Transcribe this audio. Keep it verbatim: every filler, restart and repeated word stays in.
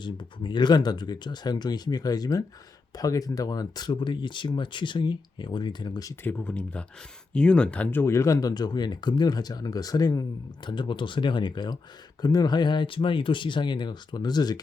부품이 열간 단조겠죠. 사용 중에 힘이 가해지면 파괴된다고 하는 트러블이 이 시그마 취성이 원인이 되는 것이 대부분입니다. 이유는 단조 후 열간 단조 후에는 급냉을 하지 않은 것, 선행 단조를 보통 선행하니까요. 급냉을 하야 했지만 이 도씨 이상의 냉각속도가 늦어졌기.